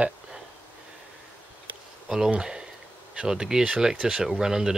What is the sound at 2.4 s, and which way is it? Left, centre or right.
Speech, centre.